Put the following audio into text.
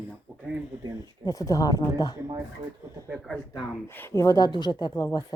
Окремі будиночки. Не тут гарно, так. Да. Будиночки мають свою таку типу як альтанку. І вода дуже тепла у вас.